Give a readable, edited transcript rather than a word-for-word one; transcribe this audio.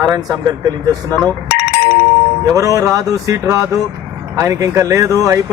నారాయణ స్వామి గారికి తెలియజేస్తున్నాను. ఎవరో రాదు, సీట్ రాదు, ఆయనకి ఇంకా లేదు, అయిపోయింది.